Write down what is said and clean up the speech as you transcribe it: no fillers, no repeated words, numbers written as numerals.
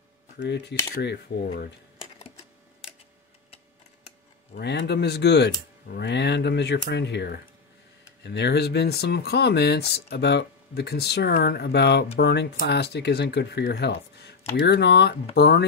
Pretty straightforward. Random is good. Random is your friend here. And there has been some comments about the concern about burning plastic isn't good for your health. We're not burning.